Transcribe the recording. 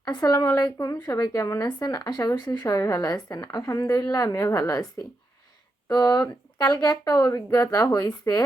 আসসালামু আলাইকুম, সবাই কেমন আছেন? আশা করছি সবাই ভালো আছেন। আলহামদুলিল্লাহ, আমিও ভালো আছি। তো কালকে একটা অভিজ্ঞতা হয়েছে।